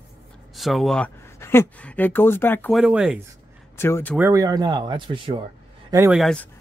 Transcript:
So it goes back quite a ways to where we are now, that's for sure. Anyway, guys,